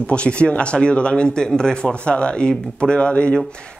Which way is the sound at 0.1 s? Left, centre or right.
Left.